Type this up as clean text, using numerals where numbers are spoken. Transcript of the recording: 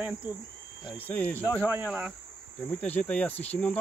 Tudo. É isso aí, gente. Dá o joinha lá. Tem muita gente aí assistindo, não dá.